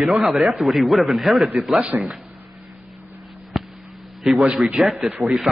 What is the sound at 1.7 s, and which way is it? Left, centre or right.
Speech, right.